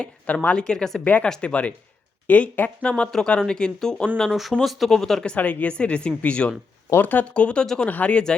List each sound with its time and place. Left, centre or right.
0.0 s speech: centre
1.0 s speech: centre